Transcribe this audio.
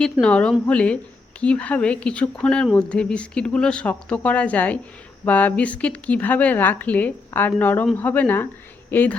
নরম হলে কিভাবে কিছুক্ষণের মধ্যে বিস্কিটগুলো শক্ত করা যায় বা বিস্কিট কিভাবে রাখলে আর নরম হবে না, এই।